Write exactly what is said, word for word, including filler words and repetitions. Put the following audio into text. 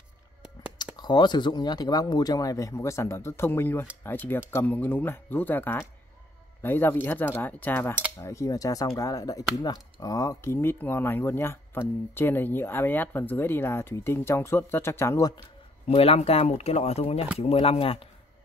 Khó sử dụng nhá, thì các bác mua trong này về một cái sản phẩm rất thông minh luôn. Đấy, chỉ việc cầm một cái núm này, rút ra cái, lấy gia vị hất ra cái, tra vào. Đấy, khi mà tra xong cái lại đậy kín vào. Đó, kín mít ngon lành luôn nhá. Phần trên này nhựa a bê ét, phần dưới thì là thủy tinh trong suốt, rất chắc chắn luôn. mười lăm k một cái lọ thôi nhá, chỉ có mười lăm ngàn.